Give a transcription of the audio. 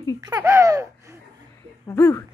Woo.